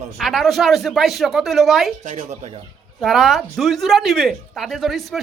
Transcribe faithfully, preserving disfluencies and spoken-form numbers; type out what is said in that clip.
আঠারোশো আর হচ্ছে বাইশশো, কত হলো ভাই? চার হাজার টাকা। তারা দুই জোড়া নিবে তাদের জন্য স্পেশাল।